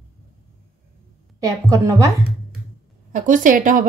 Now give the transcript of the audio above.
Tap କରିନେବା। ଆକୁ set ହେବା।